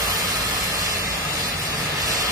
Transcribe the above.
(no speech)